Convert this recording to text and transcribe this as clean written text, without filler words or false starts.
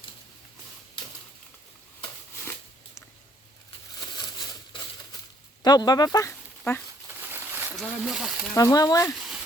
ต้มปะปะปะปะ ไปเมื่อ ปะเมื่อเมื่อ